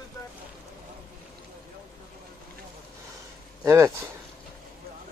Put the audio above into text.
Evet.